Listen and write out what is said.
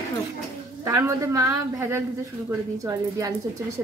তার মধ্যে মা ভেজাল দিতে শুরু করে দিয়েছে অলরেডি আলু চচ্চড়ির।